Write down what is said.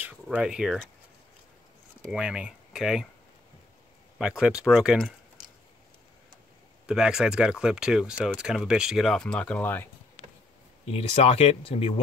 Right here. Whammy, okay? My clip's broken. The backside's got a clip too, so it's kind of a bitch to get off, I'm not gonna lie. You need a socket. It's gonna be